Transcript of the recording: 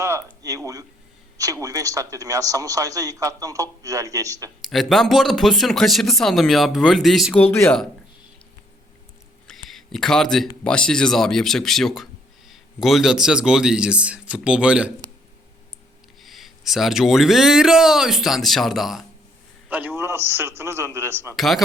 Ulveştat dedim ya. Samu Saiz'e ilk attığım top güzel geçti. Evet, ben bu arada pozisyonu kaçırdı sandım ya. Böyle değişik oldu ya. Icardi. Başlayacağız abi. Yapacak bir şey yok. Gol de atacağız, gol de yiyeceğiz. Futbol böyle. Sergio Oliveira üstten dışarıda. Ali Ural sırtını döndü resmen. Kanka.